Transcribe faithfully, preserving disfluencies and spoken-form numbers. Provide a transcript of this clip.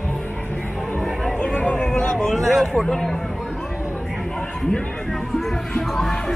बोलना। फोटो।